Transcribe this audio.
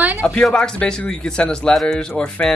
A P.O. Box is basically you can send us letters or fan